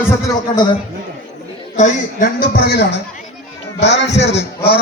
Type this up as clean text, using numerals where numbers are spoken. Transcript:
മത്സരത്തിൽ വെക്കേണ്ടത് കൈ രണ്ടും പിറകിലാണ്, ബാലൻസ് ചെയ്യരുത്. വേറെ.